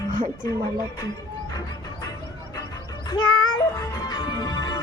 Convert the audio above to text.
మళ్ళీ.